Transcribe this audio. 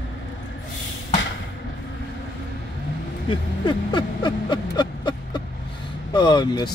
Oh, I miss